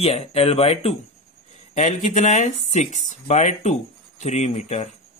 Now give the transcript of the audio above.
है L by 2, L कितना है 6 बाय 2, 3 मीटर।